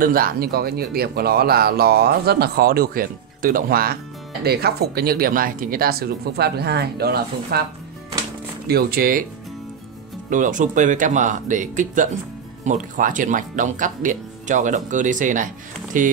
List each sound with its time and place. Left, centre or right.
0.0 s speech: right
8.6 s speech: right
10.3 s speech: right